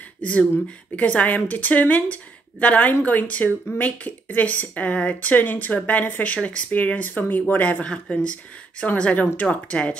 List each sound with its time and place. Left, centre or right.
0.2 s speech: left
5.3 s speech: left
7.8 s speech: left